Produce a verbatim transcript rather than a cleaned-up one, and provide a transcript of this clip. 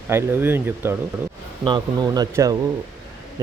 I love you అని చెప్తాడు. నాకు నువ్వు నచ్చావు.